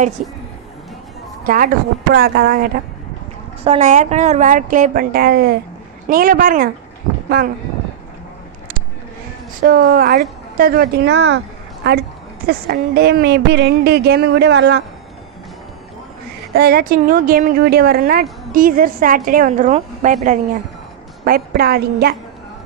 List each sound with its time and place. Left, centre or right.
0.2 s a woman's voice: right
1.4 s a woman's voice: right
9.6 s a woman's voice: right
16.5 s speech: right
21.2 s speech: right